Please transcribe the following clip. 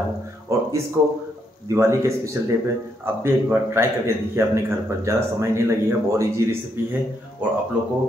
और इसको दिवाली के स्पेशल डे पे आप भी एक बार ट्राई करके देखिए अपने घर पर, ज़्यादा समय नहीं लगेगा, बहुत इजी रेसिपी है और आप लोग को।